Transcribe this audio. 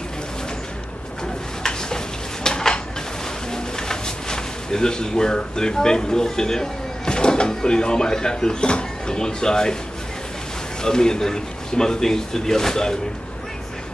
And this is where the baby will sit in. So I'm putting all my attachments to one side of me and then some other things to the other side of me.